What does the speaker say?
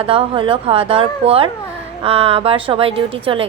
দাওয়া হলো। খাওয়া দাওয়ার পর আবার সবাই ডিউটি চলে।